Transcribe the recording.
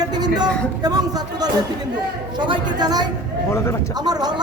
নেতৃবৃন্দ এবং ছাত্রদল নেতৃবৃন্দ সবাইকে জানাই আমার ভালো।